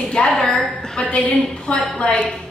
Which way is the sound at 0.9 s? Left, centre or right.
Left.